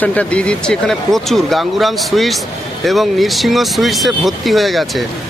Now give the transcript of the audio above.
দিয়ে দিচ্ছি। এখানে প্রচুর গাঙ্গুরাম সুইটস এবং নৃসিংহ সুইটসে ভর্তি হয়ে গেছে।